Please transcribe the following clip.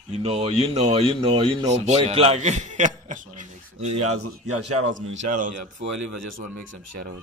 You know, Boy Clark. Just wanna make some Yeah, shout outs, man, shout outs. Yeah, before I leave, I just want to make some shout outs.